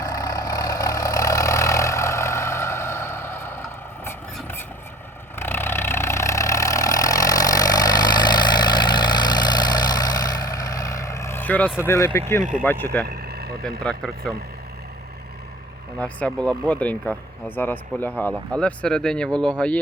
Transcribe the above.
Вчора садили пекінку, бачите, отим тракторцем. Вона вся була бодренька, а зараз полягала. Але всередині волога є.